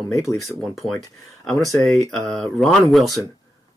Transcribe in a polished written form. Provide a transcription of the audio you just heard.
Maple Leafs at one point. I want to say Ron Wilson.